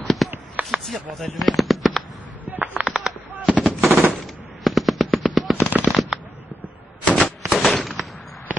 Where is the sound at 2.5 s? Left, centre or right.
Right.